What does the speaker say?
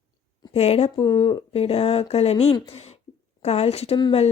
పేడ పిడకలని కాల్చటం వల్ల.